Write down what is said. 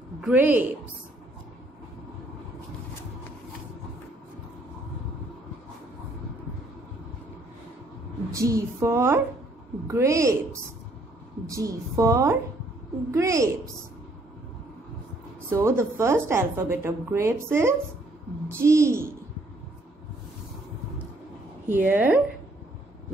Grapes. G for grapes. G for grapes. So the first alphabet of grapes is G. Here.